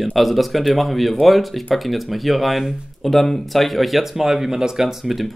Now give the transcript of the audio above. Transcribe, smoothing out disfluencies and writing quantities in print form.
Also das könnt ihr machen, wie ihr wollt. Ich packe ihn jetzt mal hier rein und dann zeige ich euch jetzt mal, wie man das Ganze mit dem